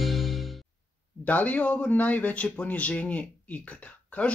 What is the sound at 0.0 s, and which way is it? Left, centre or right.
Music, centre.